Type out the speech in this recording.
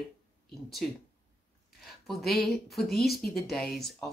in two. For these be the days of